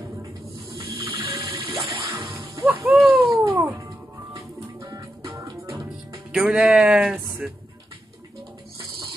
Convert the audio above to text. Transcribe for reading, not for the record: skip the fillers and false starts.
Woohoo! Do this!